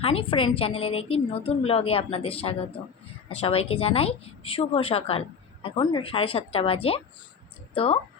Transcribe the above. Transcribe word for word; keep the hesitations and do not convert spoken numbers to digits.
হানি friend চ্যানেলের একটি নতুন ব্লগে আপনাদের স্বাগত। আর সবাইকে জানাই শুভ সকাল। এখন সাড়ে সাতটা বাজে। তো।